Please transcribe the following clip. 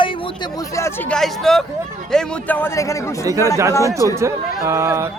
এই মুহূর্তে বসে আছি গাইস লোক, এই মুহূর্তে আমাদের এখানে খুব সুন্দর একটা খেলা এখানে জাজমেন্ট হচ্ছে। চলছে।